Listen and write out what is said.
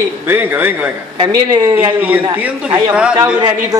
Venga, venga, venga. También y entiendo que está un granito.